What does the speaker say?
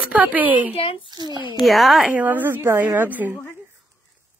Puppy. Against me. Yeah, he loves his belly rubs. And